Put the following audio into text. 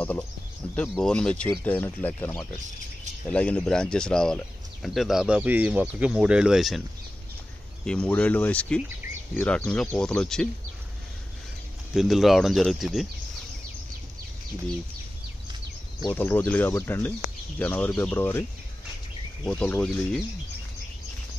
పూతలు అంటే bone maturity అయినట్లు లెక్క అనమాట. ఎలాగైనా బ్రాంచెస్ రావాలి అంటే దాదాపు ఈ మొక్కకి 3 ఏళ్ళు వయసు అండి. ఈ 3 ఏళ్ళ వయసుకి ఈ రకంగా పూతలు వచ్చి పిందులు రావడం జరుగుతుంది. ఇది పూతల రోజులు కాబట్టి అండి, జనవరి ఫిబ్రవరి పూతల రోజులు ఇవి.